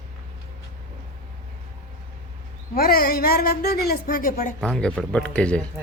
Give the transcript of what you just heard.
વરે અહીં વાર વાર ન નીલેશ ભાગે પડે. ભાંગે પડે, બટકે જાય.